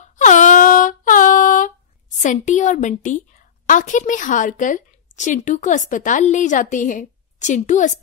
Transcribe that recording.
आ, आ। संटी और बंटी आखिर में हार कर चिंटू को अस्पताल ले जाते हैं। चिंटू।